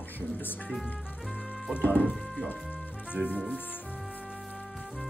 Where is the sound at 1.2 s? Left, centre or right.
Centre.